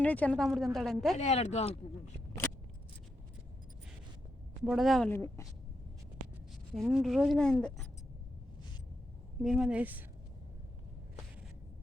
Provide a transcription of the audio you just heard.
చిన్న తమ్ముడు తింటాడంతే. బుడదావాలి ఇవి. ఎన్ని రోజులైంది దీని మీద వేసి.